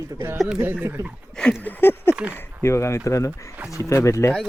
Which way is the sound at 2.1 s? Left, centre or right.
Centre.